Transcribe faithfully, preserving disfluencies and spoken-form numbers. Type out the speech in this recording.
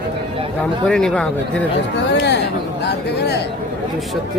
দাম করে নিবা হবে ধীরে ধীরে। দুশো।